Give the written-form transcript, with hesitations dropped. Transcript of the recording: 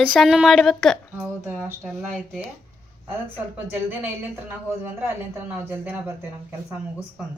ಕೆಲ್ಸಾನು ಮಾಡ್ಬೇಕು. ಹೌದು, ಅಷ್ಟೆಲ್ಲ ಐತಿ. ಅದಕ್ಕೆ ಸ್ವಲ್ಪ ಜಲ್ದಿನ ಇಲ್ಲಿಂತ್ರ ನಾವು ಹೋದ್ವಿ ಅಂದ್ರೆ ಅಲ್ಲಿಂತ್ರ ನಾವು ಜಲ್ದಿನ ಬರ್ತೇವೆ ನಮ್ಮ ಕೆಲಸ ಮುಗಿಸ್ಕೊಂಡು.